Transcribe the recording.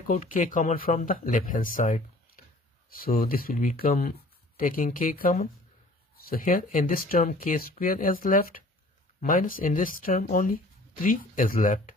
Out k common from the left hand side. So this will become, taking k common, so here in this term k square is left, minus in this term only 3 is left.